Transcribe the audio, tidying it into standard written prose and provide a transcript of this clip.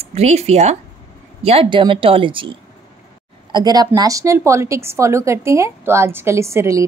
ग्रेफिया या डर्मेटोलॉजी। अगर आप national politics follow करते हैं तो आजकल इससे रिलेटेड।